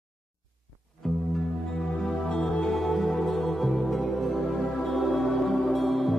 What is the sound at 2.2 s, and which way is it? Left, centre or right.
Music, left.